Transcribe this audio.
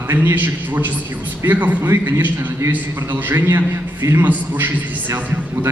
Дальнейших творческих успехов, ну и, конечно, я надеюсь, продолжение фильма «160 ударов».